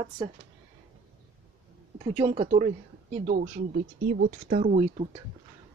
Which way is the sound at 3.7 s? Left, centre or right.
Right.